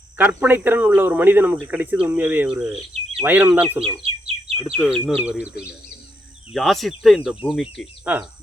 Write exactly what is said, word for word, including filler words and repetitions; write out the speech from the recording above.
கற்பனை திறன் உள்ள ஒரு மனிதன் நமக்கு கிடைச்சது உண்மையாகவே ஒரு வைரம் தான் சொல்லணும். அடுத்த இன்னொரு வரி இருக்குதுங்க. யாசித்த இந்த பூமிக்கு ஆ.